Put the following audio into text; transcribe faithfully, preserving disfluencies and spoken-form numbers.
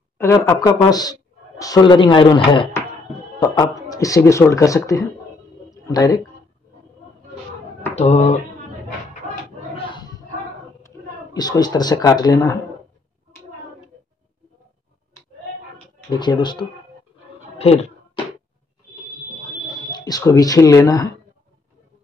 अगर आपका पास soldering iron है तो आप इससे भी सोल्ड कर सकते हैं डायरेक्ट। तो इसको इस तरह से काट लेना है, देखिए दोस्तों। फिर इसको भी छील लेना है।